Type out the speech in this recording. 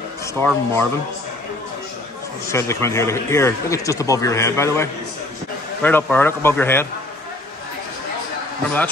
Starving Marvin. Said to come in here. Here, look, it's just above your head, by the way. Right up there, look above your head. Remember that?